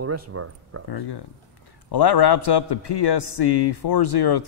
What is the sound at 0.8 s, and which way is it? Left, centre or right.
A man's voice, left.